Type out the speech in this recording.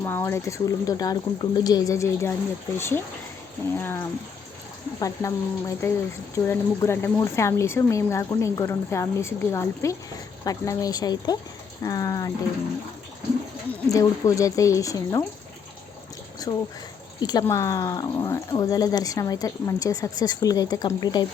మావాడైతే శూలంతో ఆడుకుంటుండు జేజ జేజ అని చెప్పేసి. పట్నం అయితే చూడండి, ముగ్గురు అంటే మూడు ఫ్యామిలీస్, మేము కాకుండా ఇంకో రెండు ఫ్యామిలీస్కి కలిపి పట్నం వేసి అయితే అంటే దేవుడి పూజ అయితే చేసిండు. సో ఇట్లా మా ఓదెల దర్శనం అయితే మంచిగా సక్సెస్ఫుల్గా అయితే కంప్లీట్ అయిపోయింది.